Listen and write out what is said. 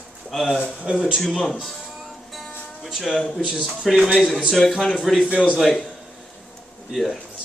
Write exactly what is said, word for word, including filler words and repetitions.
Uh, over two months, which uh, which is pretty amazing. And so it kind of really feels like, yeah.